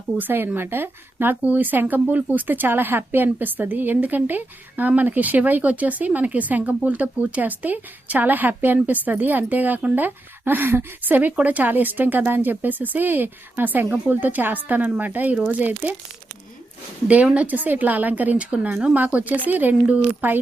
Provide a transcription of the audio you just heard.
పూసాయి అనమాట. నాకు ఈ శంఖం పూలు పూస్తే చాలా హ్యాపీ అనిపిస్తుంది. ఎందుకంటే మనకి శివయ్యకి వచ్చేసి మనకి శంఖం పూలతో పూజ చేస్తే చాలా హ్యాపీ అనిపిస్తుంది. అంతేకాకుండా శివయ్యకి కూడా చాలా ఇష్టం కదా అని చెప్పేసి శంఖం పూలతో చేస్తానన్నమాట. ఈరోజు అయితే దేవుణ్ణి వచ్చేసి ఇట్లా అలంకరించుకున్నాను. మాకు వచ్చేసి రెండు పైన.